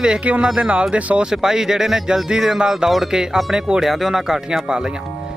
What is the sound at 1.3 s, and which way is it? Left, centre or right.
A man's voice, centre.